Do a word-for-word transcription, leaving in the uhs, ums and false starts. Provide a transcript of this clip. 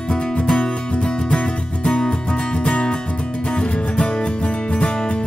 (no speech)